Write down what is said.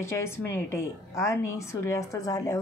43 मिनिटे आणि सूर्यास्त झाल्यावर.